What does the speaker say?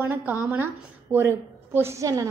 காமனாக ஒரு பொசிஷனில்.